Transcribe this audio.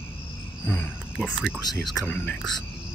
What frequency is coming next?